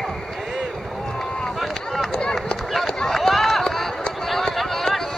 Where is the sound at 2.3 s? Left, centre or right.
Centre.